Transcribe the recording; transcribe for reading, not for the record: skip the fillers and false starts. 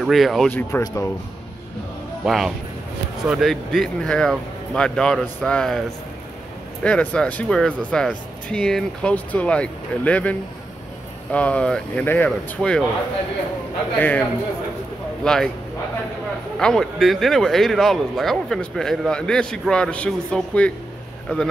Red OG Presto. Wow. So they didn't have my daughter's size. They had a size, she wears a size 10, close to like 11. And they had a 12. And like, I went, then they were $80. Like, I wasn't finna spend $80. And then she grew out the shoes so quick. I was like,